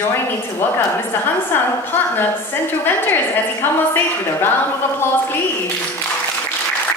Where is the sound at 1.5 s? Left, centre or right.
Left.